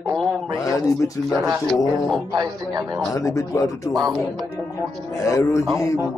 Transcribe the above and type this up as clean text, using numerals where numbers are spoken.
Hwan na yɛbɛtumi atoto wo ho? Hwan na yɛbɛtumi atoto wo ho? Elohim.